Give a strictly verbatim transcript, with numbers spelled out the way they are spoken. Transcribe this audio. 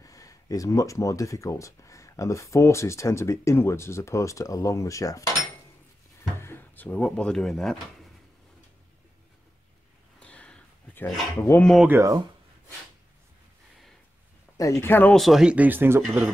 is much more difficult, and the forces tend to be inwards as opposed to along the shaft. So we won't bother doing that. Okay, one more go. Now you can also heat these things up with a bit of a